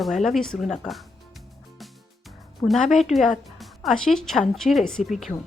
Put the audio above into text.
ठेवायला विसरू नका. पुन्हा भेटूयात अशीच छानशी रेसिपी घेऊन.